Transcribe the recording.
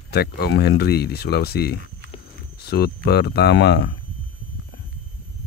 Cek Om Henry di Sulawesi. Shoot pertama.